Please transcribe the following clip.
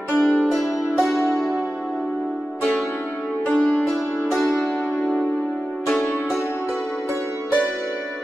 (no speech)